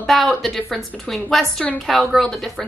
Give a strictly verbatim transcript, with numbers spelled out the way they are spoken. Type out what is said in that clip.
About, the difference between Western cowgirl, the difference